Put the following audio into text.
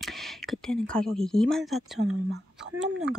그때는 가격이 24,000 얼마, 선 넘는.